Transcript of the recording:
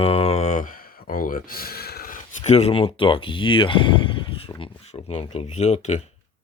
Але, скажімо так, є, щоб нам тут взяти.